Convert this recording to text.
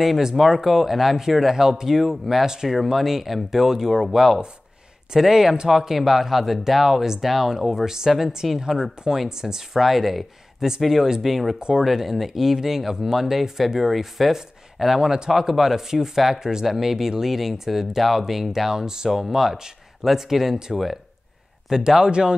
Name is Marco, and I'm here to help you master your money and build your wealth. Today, I'm talking about how the Dow is down over 1,700 points since Friday. This video is being recorded in the evening of Monday, February 5th, and I want to talk about a few factors that may be leading to the Dow being down so much. Let's get into it. The Dow Jones